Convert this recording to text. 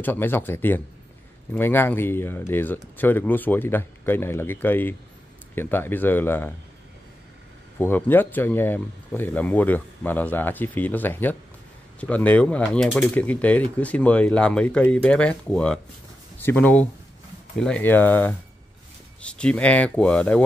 Chọn máy dọc rẻ tiền, nhưng máy ngang thì để chơi được lua suối thì đây, cây này là cái cây hiện tại bây giờ là phù hợp nhất cho anh em có thể là mua được, mà nó giá chi phí nó rẻ nhất. Chứ còn nếu mà anh em có điều kiện kinh tế thì cứ xin mời làm mấy cây BFS của Shimano với lại Stream E của Daiwa.